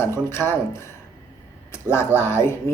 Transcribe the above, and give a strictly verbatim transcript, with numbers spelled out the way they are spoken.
ค่อนข้าง หลากหลายมี